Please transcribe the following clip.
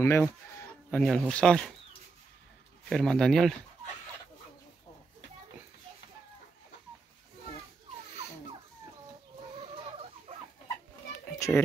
Meu, Daniel Husar, ferma Daniel. Aici.